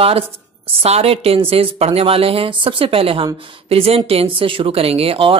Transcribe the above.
सारे टेंसेज पढ़ने वाले हैं। सबसे पहले हम प्रेजेंट टेंस से शुरू करेंगे और